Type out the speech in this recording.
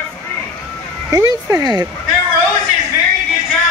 Who is that? They're roses. Very good job.